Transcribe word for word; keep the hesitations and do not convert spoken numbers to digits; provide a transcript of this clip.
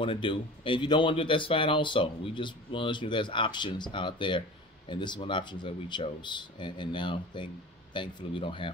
Want to do. And if you don't want to do it, that's fine also. We just want to let you know there's options out there, and this is one of the options that we chose. And, and now, thank, thankfully, we don't have